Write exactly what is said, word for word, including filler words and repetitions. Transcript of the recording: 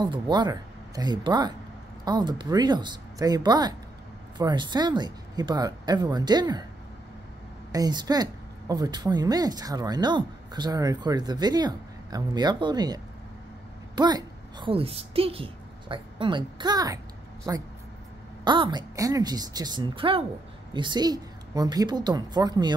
The water that he bought, all the burritos that he bought for his family. He bought everyone dinner. And he spent over twenty minutes. How do I know? Because I recorded the video. I'm gonna be uploading it. But, holy stinky. Like, oh my god. Like, oh, my energy's just incredible. You see, when people don't fork me